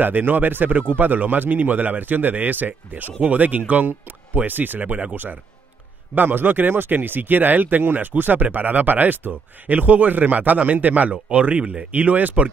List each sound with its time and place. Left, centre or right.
0.0 s speech: right